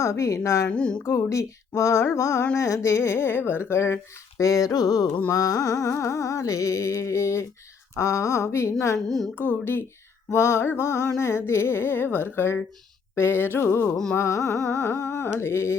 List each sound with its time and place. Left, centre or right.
0.0 s a woman's voice: left
0.4 s a sound: left
0.7 s a sound: centre
1.0 s carnatic music: left
2.6 s music: left
4.4 s a sound: left
5.3 s carnatic music: left
9.0 s speech: centre
9.4 s music: left
10.3 s music: left
14.2 s music: left